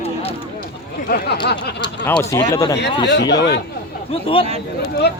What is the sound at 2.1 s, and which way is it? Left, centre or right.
Speech, centre.